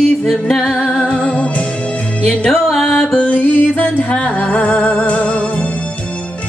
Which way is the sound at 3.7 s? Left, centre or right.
Left.